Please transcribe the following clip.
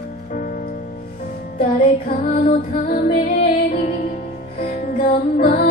誰かのために頑張。